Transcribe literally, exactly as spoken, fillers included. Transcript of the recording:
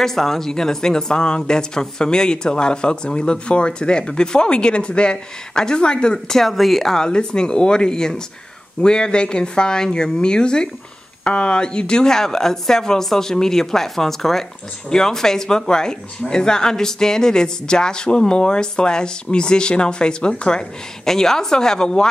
Songs. You're going to sing a song that's familiar to a lot of folks, and we look forward to that. But before we get into that, I'd just like to tell the uh, listening audience where they can find your music. Uh, you do have uh, several social media platforms, correct? That's correct. You're on Facebook, right? Yes, ma'am. As I understand it, it's Joshua Moore slash musician on Facebook, correct? And you also have a